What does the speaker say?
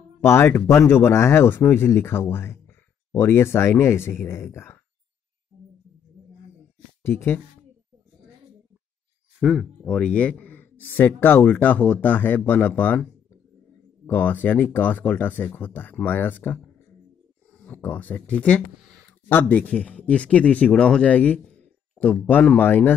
Part 1 जो बना है उसमें इसे लिखा हुआ है, और ये साइन ऐसे ही रहेगा, ठीक है। और ये सेक का उल्टा होता है 1 अपान कॉस, यानी कॉस का उल्टा सेक होता है, माइनस का कॉस है, ठीक है। अब देखिए इसकी तीसरी गुणा हो जाएगी तो 1 माइनस।